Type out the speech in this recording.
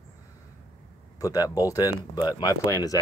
put that bolt in, but my plan is